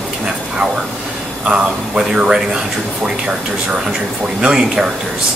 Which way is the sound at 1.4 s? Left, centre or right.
Right.